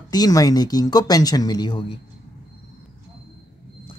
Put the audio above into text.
3 महीने की इनको पेंशन मिली होगी।